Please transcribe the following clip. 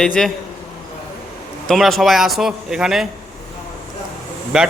এই যে তোমরা সবাই আসো এখানে ব্যাট।